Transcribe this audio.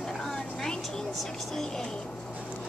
On 1968.